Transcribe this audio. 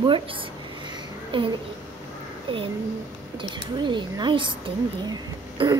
Works, and there's a really nice thing here.